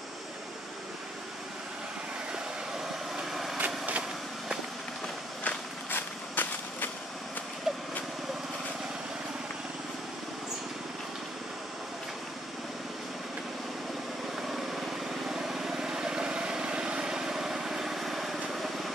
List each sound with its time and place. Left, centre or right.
3.2 s vehicle: centre
3.5 s vehicle: right
5.4 s walk: left
7.7 s vehicle: centre
14.5 s vehicle: centre